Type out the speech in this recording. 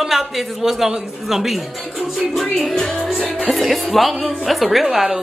Out this is what's gonna be. It's longer. That's a real lot of.